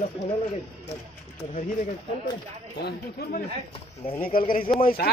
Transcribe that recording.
Phone लगे तो घर ही रे फोन करे। नहीं निकल कर इसको मैं।